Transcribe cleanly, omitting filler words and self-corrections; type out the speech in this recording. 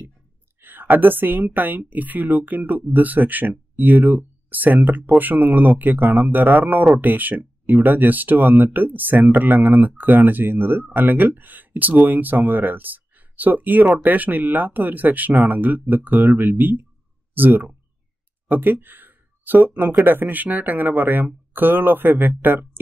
At the same time, if you look into this section, ഈ ഒരു central portion നിങ്ങൾ നോക്കിയാൽ കാണാം, there are no rotation. ഇവിടെ ജസ്റ്റ് വന്നിട്ട് സെൻട്രൽ അങ്ങനെ നിൽക്കുകയാണ് ചെയ്യുന്നത്, അല്ലെങ്കിൽ it's going somewhere else. So ഈ റൊട്ടേഷൻ ഇല്ലാത്ത ഒരു സെക്ഷൻ ആണെങ്കിൽ the curl will be zero. Okay, so നമുക്ക് ഡെഫിനേഷനായിട്ട് എങ്ങനെ പറയാം? Curl of a vector.